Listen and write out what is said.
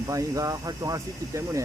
곰팡이가 활동할 수 있기 때문에.